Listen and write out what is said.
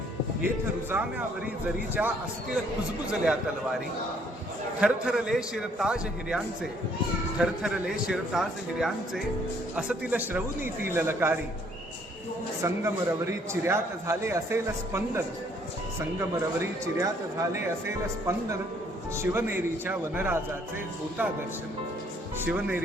येथ रुजाम्यावरी जरीच्या असतील कुजबुजल्या तलवारी. थरथरले शिरताज हिऱ्यांचे, थरथरले शिरताज हिऱ्यांचे, असतील श्रवुनी ती ललकारी. संगमरवरी चिऱ्यात झाले असेल स्पंदन, संगमरवरी चिऱ्यात झाले असेल स्पंदन, शिवनेरीच्या वनराजाचे होता दर्शन. शिवनेरी.